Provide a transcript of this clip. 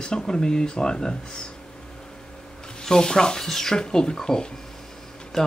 It's not going to be used like this. So perhaps a strip will be cut.